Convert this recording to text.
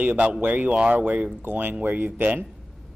You about where you are, where you're going, where you've been.